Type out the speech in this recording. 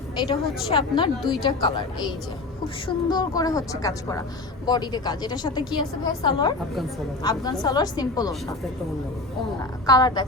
এটা হচ্ছে আপনার দুইটা কালার, এই যে খুব সুন্দর করে হচ্ছে কাজ করা, বডিতে কাজ। এটার সাথে কি আছে ভাই? সালোয়ার। আফগান সালোয়ার। আফগান সালোয়ার, সিম্পল ওড়না। সাথে একটা ওড়না। ওড়না কালার।